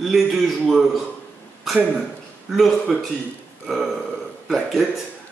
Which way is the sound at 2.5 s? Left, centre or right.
Centre.